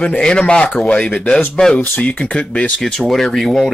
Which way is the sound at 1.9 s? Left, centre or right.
Left.